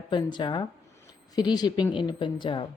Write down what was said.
Punjab, free shipping in Punjab.